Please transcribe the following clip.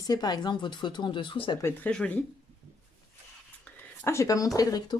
Par exemple votre photo en dessous, ça peut être très joli. Ah, j'ai pas montré le recto.